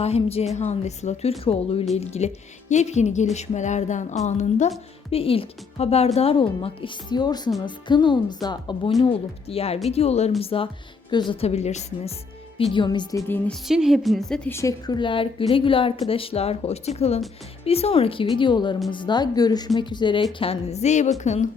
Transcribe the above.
İbrahim Ceyhan ve Sıla Türkoğlu ile ilgili yepyeni gelişmelerden anında ve ilk haberdar olmak istiyorsanız kanalımıza abone olup diğer videolarımıza göz atabilirsiniz. Videomu izlediğiniz için hepinize teşekkürler. Güle güle arkadaşlar. Hoşçakalın. Bir sonraki videolarımızda görüşmek üzere. Kendinize iyi bakın.